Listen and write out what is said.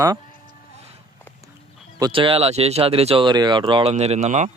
పుచ్చకాయల శేషాద్రి చౌదరి గారు రావడం జరిగిందన్న.